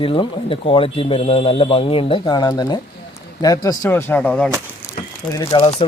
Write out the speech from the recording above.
അതിന്റെ ക്വാളിറ്റിയും വരുന്നത് നല്ല ഭംഗിയുണ്ട് കാണാൻ തന്നെ. ലേറ്റസ്റ്റ് വേർഷൻ ആട്ടോ, അതാണ് ഇതിൽ കളേഴ്സ്.